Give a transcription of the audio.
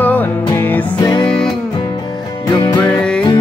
And we sing your praise.